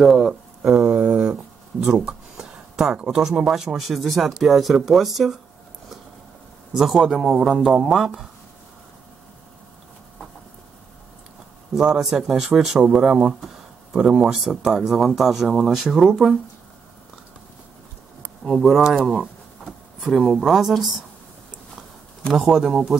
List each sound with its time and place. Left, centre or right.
0.0 s speech: centre
0.6 s a sound: right; by 4.0 s centre
4.0 s speech: centre
6.8 s speech: centre
11.7 s speech: centre
18.4 s speech: centre
22.5 s speech: centre